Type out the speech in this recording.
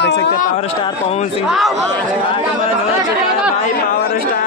देख सकते हैं पावर स्टार पवन सिंह आगमन हो चुका है भाई, पावर स्टार।